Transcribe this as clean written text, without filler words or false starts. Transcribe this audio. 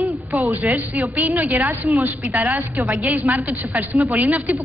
Posers, οι οποίοι είναι ο Γεράσιμος Πιταράς και ο Βαγγέλης Μάρκο, τους ευχαριστούμε πολύ. Είναι αυτοί που